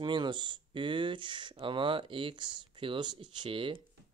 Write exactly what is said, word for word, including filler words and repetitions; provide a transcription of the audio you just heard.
Minus üç, amma x plus iki.